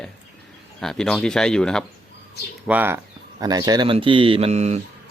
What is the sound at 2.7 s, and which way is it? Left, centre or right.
Speech, centre.